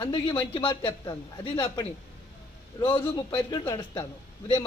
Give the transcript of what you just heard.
అందరికీ మంచి మాట చెప్తాను. అది నా పని. రోజు 35 కిలోమీటర్లు నడుస్తాను. ఉదయం.